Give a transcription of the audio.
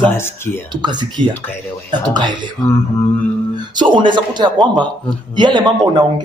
Tunasikia. Tukasikia. Tukaelewa. Na tukaelewa. So unaweza kuta ya kwamba yale mambo unaongea.